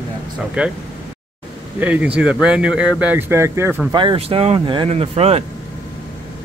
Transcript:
That. So. Okay. Yeah, you can see the brand new airbags back there from Firestone and in the front.